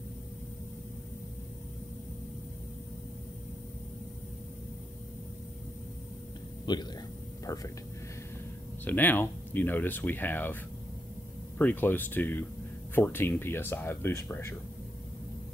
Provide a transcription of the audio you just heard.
Look at there, perfect. So now you notice we have pretty close to 14 PSI of boost pressure.